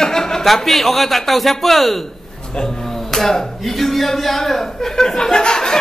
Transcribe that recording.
Tapi orang tak tahu siapa. Tak, hidup diam-diam je.